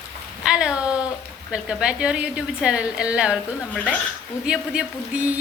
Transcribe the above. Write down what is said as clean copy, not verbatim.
Hello, welcome back to our YouTube channel. എല്ലാവർക്കും നമ്മളുടെ പുതിയ പുതിയ പുതിയ